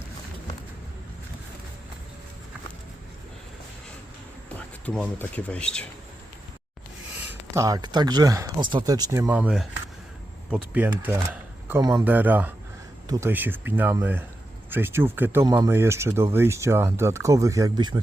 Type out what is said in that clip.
Tak, tu mamy takie wejście. Tak, także ostatecznie mamy podpięte Commandera. Tutaj się wpinamy w przejściówkę. To mamy jeszcze do wyjścia dodatkowych, jakbyśmy